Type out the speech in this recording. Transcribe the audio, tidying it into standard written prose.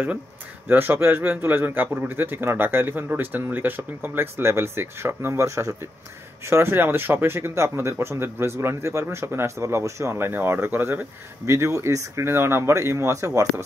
আসবেন। যারা শপে আসবেন চলে আসবেন কাপড় বিডিতে, ঠিকানা Dhaka Elephant Road, Eastern Mallika shopping complex, level 6, shop number 67। সরাসরি আমাদের শপে এসে কিন্তু আপনাদের পছন্দের ড্রেসগুলো নিতে পারবেন। শপে না আসতে পারলে অবশ্যই অনলাইনে অর্ডার করা যাবে। ভিডিও স্ক্রিনে দেওয়া নাম্বারে ইমো আছে, হোয়াটসঅ্যাপ।